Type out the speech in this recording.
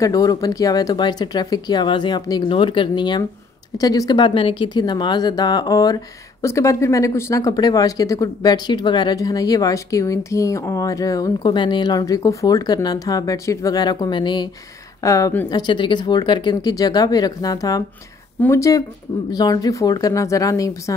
का door open किया हुआ है तो बाहर से ट्रैफिक की आवाज़ें आपने इग्नोर करनी है। अच्छा जी, उसके बाद मैंने की थी नमाज़ अदा और उसके बाद फिर मैंने कुछ ना कपड़े वाश किए थे, कुछ बेडशीट वगैरह जो है ना ये वाश की हुई थी और उनको मैंने लॉन्ड्री को फ़ोल्ड करना था। बेडशीट वगैरह को मैंने अच्छे तरीके से फ़ोल्ड करके उनकी जगह पे रखना था। मुझे लॉन्ड्री फ़ोल्ड करना ज़रा नहीं पसंद।